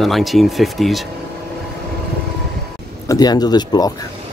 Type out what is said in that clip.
The 1950s. At the end of this block,